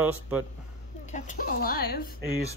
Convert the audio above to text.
But kept him alive. He's